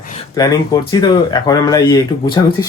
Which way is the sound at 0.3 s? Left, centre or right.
Centre.